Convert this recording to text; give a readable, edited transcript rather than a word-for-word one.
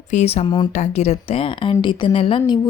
Fees amount ಆಗಿರುತ್ತೆ. And ಇದನ್ನೆಲ್ಲ ನೀವು.